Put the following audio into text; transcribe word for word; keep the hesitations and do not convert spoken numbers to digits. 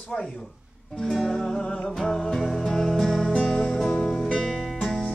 Свое. Кровать.